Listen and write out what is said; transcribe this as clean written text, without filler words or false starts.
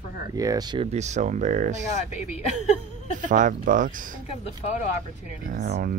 For her. Yeah, she would be so embarrassed. Oh my god, baby. $5? Think of the photo opportunities. I don't